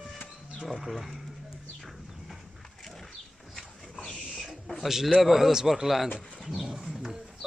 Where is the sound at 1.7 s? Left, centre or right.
Centre.